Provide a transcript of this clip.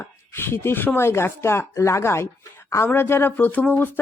শীতের সময় গাছটা লাগাই, আমরা যারা প্রথম অবস্থায়।